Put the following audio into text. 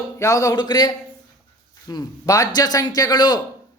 ಯಾವ್ದು ಹುಡುಕ್ರಿ? ಭಾಜ್ಯ ಸಂಖ್ಯೆಗಳು.